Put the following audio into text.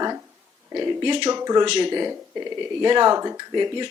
Birçok projede yer aldık ve bir.